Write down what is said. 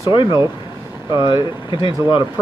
Soy milk contains a lot of